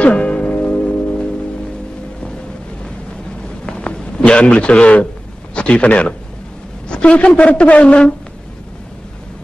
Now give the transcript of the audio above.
ഞാൻ വിളിച്ചത് സ്റ്റീഫനെയാണ്. സ്റ്റീഫൻ പുറത്തു പോയല്ലോ.